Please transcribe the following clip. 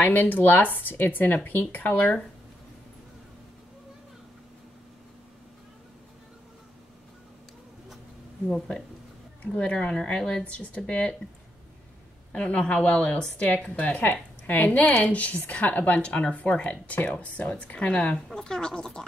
Diamond Lust. It's in a pink color. We'll put glitter on her eyelids just a bit. I don't know how well it'll stick, but okay. And then she's got a bunch on her forehead too. So it's kind of.